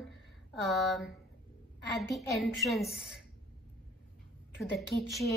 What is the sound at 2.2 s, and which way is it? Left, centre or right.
Speech, centre.